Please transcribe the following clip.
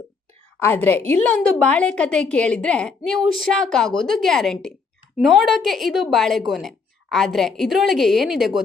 ಆದರೆ ಇಲ್ಲೊಂದು ಬಾಳೆ ಕತೆ ಕೇಳಿದ್ರೆ ನೀವು ಶಾಕ್ ಆಗೋದು ಗ್ಯಾರಂಟಿ. ನೋಡೋಕೆ ಇದು ಬಾಳೆಗೊನೆ, ಆದರೆ ಇದರೊಳಗೆ ಏನಿದೆ ಗೊತ್ತಾ?